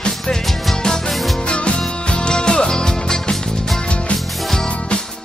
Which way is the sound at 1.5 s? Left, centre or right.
Left.